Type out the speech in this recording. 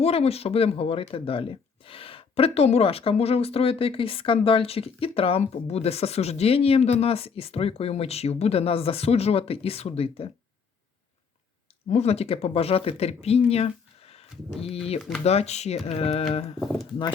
Договоримось, що будемо говорити далі. Притом Рашка може устроїти якийсь скандальчик, і Трамп буде з осужденням до нас і з тройкою мечів, буде нас засуджувати і судити. Можна тільки побажати терпіння і удачі.